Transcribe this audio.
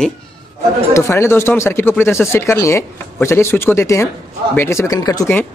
तो फाइनली दोस्तों हम सर्किट को पूरी तरह से सेट कर लिए हैं और चलिए स्विच को देते हैं। बैटरी से भी कनेक्ट कर चुके हैं।